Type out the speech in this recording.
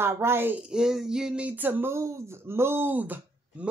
Right. You need to move, move.